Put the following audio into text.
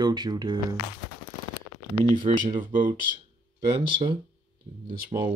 Showed you the mini version of both pens, the small.